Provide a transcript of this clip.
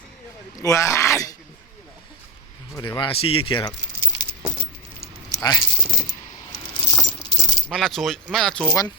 ว้าย บ่ได้ว่าซี่อีกเทียหรอก ไป มาลัดโซมาลัดโซกัน